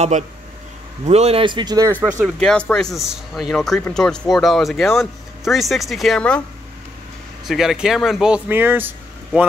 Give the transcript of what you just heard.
But really nice feature there, especially with gas prices, you know, creeping towards $4 a gallon. 360 camera. So you've got a camera in both mirrors, one